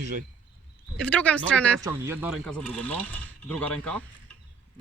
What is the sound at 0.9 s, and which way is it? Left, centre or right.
Speech, centre.